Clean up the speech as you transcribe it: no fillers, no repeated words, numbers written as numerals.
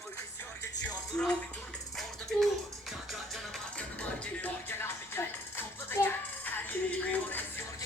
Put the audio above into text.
Eziyor geçiyor, dur abi dur, orada bir dur. Can can canavar canavar geliyor, gel abi gel, topla da gel. Her yeri yıkıyor, eziyor.